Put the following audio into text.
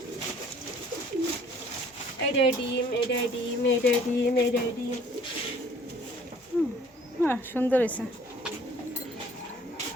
এটা ডিম, এটা ডিম, এটা ডিম, এটা ডিম। হ্যাঁ, সুন্দর হয়েছে।